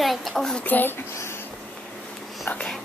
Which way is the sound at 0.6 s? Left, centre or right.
Left.